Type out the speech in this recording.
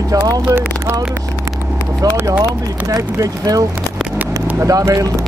Je handen, schouders, maar vooral je handen, je knijpt een beetje veel. En daarmee